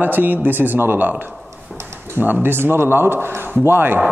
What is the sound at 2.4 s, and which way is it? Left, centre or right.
A man's voice, right.